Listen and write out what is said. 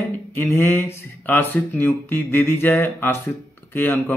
इन्हें आश्रित नियुक्ति दे दी जाए, आश्रित के।